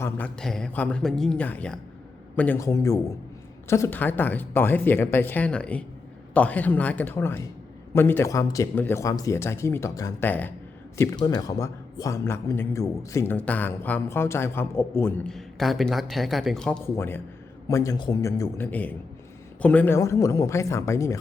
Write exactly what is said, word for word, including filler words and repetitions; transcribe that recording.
ความรักแท้ความรักที่มันยิ่งใหญ่อะ มันยังคงอยู่ จนสุดท้ายต่อต่อให้เสียกันไปแค่ไหน ต่อให้ทำร้ายกันเท่าไหร่ มันมีแต่ความเจ็บมันมีแต่ความเสียใจที่มีต่อกันแต่สิบถ้วยหมายความว่าความรักมันยังอยู่สิ่งต่างๆ ความเข้าใจความอบอุ่น การเป็นรักแท้การเป็นครอบครัวเนี่ย มันยังคงยังอยู่นั่นเอง ผมเลยแนะว่าทั้งหมดทั้งมวลไพ่สามใบนี่หมาย